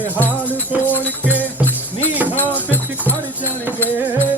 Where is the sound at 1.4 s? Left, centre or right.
Left.